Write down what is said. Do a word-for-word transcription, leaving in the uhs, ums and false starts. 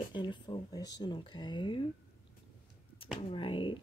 In fruition, okay? All right.